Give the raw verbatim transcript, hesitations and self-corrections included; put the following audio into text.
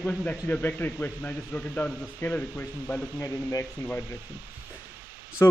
Equation is actually a vector equation. I just wrote it down as a scalar equation by looking at it in the x and y direction. So.